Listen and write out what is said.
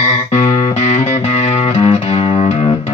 (no speech)